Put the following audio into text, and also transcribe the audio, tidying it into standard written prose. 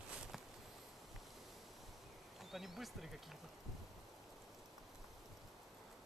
Вот они быстрые какие-то.